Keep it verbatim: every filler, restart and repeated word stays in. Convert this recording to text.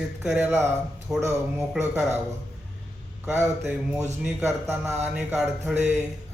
शेतकऱ्याला थोडं मोकळं करावं. काय होतं आहे, मोजणी करताना अनेक अडथळे.